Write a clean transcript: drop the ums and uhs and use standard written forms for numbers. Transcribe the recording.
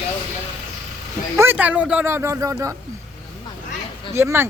Buiv daaih loh ndortv ndortv ndortv ndortv. Yie mv mangc.